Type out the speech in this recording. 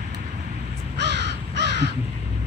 (no speech)